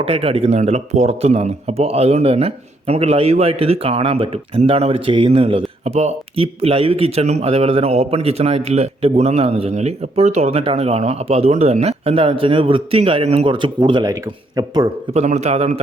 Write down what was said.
പൊറോട്ടയൊക്കെ അടിക്കുന്നുണ്ടല്ലോ പുറത്തുനിന്നാണ്. അപ്പോൾ അതുകൊണ്ട് തന്നെ നമുക്ക് ലൈവായിട്ട് ഇത് കാണാൻ പറ്റും എന്താണ് അവർ ചെയ്യുന്നതെന്നുള്ളത്. അപ്പോൾ ഈ ലൈവ് കിച്ചണും അതേപോലെ തന്നെ ഓപ്പൺ കിച്ചണായിട്ടുള്ള ഗുണം എന്താണെന്ന് വെച്ച് കഴിഞ്ഞാൽ എപ്പോഴും തുറന്നിട്ടാണ് കാണുക. അപ്പോൾ അതുകൊണ്ട് തന്നെ എന്താണെന്ന് വെച്ച് കഴിഞ്ഞാൽ വൃത്തിയും കാര്യങ്ങളും കുറച്ച് കൂടുതലായിരിക്കും എപ്പോഴും. ഇപ്പോൾ നമ്മൾ സാധാരണ.